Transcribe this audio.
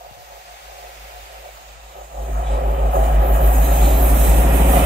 (no speech)